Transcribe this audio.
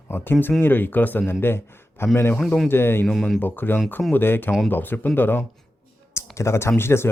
팀 승리를 이끌었었는데, 반면에 황동재 이놈은 뭐 그런 큰 무대에 경험도 없을 뿐더러 게다가 잠실에서